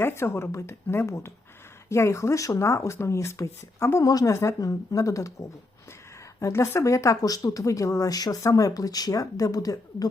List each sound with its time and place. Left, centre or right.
0.0 s speech: left
4.0 s speech: left